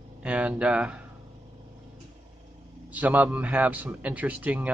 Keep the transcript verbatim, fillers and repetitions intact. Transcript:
And uh, some of them have some interesting